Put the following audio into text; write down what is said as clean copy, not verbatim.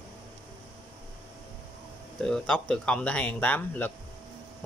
Từ tốc từ 0 tới 2800, lực.